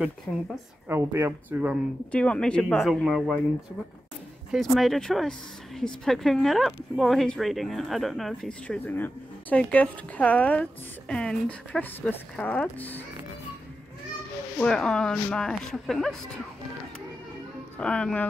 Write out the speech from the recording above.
Good canvas. I will be able to Do you want me to buy? Easel my way into it. He's made a choice. He's picking it up. Well, he's reading it. I don't know if he's choosing it. So gift cards and Christmas cards were on my shopping list. So I'm going to